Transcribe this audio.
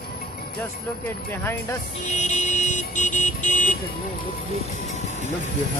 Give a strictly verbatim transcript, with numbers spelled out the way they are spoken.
Just look at behind us. Look at me, look, look. Look behind.